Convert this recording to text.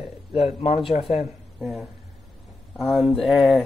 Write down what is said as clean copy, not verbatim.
the manager of them. Yeah. And